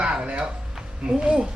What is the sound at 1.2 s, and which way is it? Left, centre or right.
Speech, right.